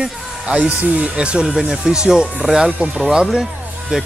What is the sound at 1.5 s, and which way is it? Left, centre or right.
Speech, centre.